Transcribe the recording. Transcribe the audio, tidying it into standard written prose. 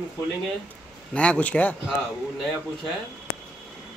खोलेंगे। नया कुछ क्या? हाँ, वो नया कुछ है।